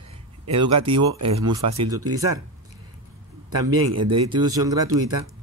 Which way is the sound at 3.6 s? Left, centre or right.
Right.